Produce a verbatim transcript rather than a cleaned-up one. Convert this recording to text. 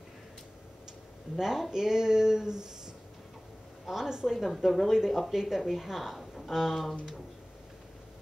That is honestly the, the really the update that we have. Um,